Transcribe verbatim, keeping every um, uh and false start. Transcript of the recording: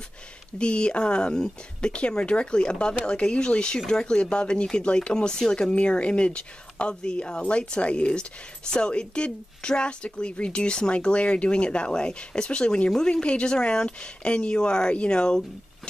the, um, the camera directly above it. Like I usually shoot directly above and you could like almost see like a mirror image of the uh, lights that I used. So it did drastically reduce my glare doing it that way, especially when you're moving pages around and you are, you know,